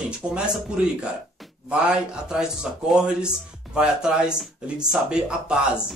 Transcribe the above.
Gente, começa por aí, cara. Vai atrás dos acordes, vai atrás ali de saber a base.